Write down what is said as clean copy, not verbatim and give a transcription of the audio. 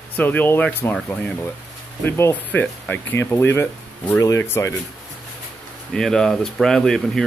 So the old Exmark will handle it. They both fit. I can't believe it. Really excited. And this Bradley I've been